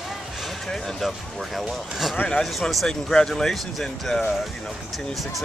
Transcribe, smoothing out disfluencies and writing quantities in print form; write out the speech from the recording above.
Okay. End up working out well. All right, I just want to say congratulations and continue success.